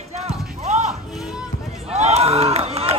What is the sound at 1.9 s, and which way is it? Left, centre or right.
Crowd, right.